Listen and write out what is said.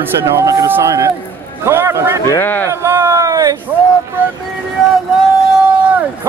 And said, no, I'm not going to sign it. Corporate media lies! Corporate media lies!